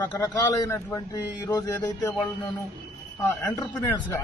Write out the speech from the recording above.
రకరకాలైనటువంటి ఈరోజు ఏదైతే వాళ్ళు నేను ఎంటర్ప్రీనియర్స్గా.